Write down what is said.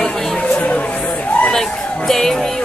Eat like dairy.